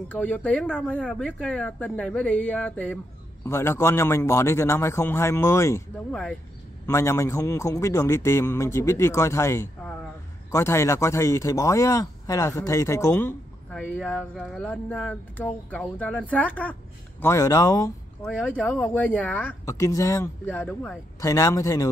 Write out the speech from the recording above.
Cô vô tiếng đó mới biết cái tin này mới đi tìm. Vậy là con nhà mình bỏ đi từ năm 2020. Đúng rồi. Mà nhà mình không biết đường đi tìm, mình chỉ biết đi coi thầy. Coi thầy là coi thầy bói á hay là thầy cúng? Thầy lên cô cầu người ta lên xác á. Coi ở đâu? Coi ở chỗ quê nhà. Ở Kiên Giang. Dạ đúng rồi. Thầy nam hay thầy nữ?